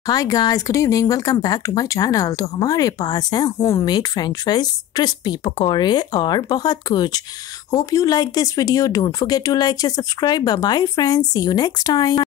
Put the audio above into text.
Hi guys, good evening, welcome back to my channel. तो हमारे पास हैं homemade French fries, crispy पकौड़े और बहुत कुछ। Hope you like this video. Don't forget to like, share, subscribe. Bye bye friends, see you next time.